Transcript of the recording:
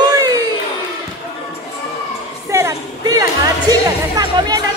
Se la tiran a la chica que está comiendo.